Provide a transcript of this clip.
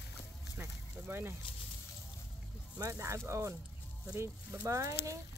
ណែ បាយបាយណែមើលដាក់ឲ្យប្អូនរីបាយបាយនេះ។